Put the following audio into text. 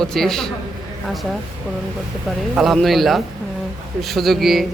25 আশা পূরণ করতে পারি। আলহামদুলিল্লাহ, সুজুকি।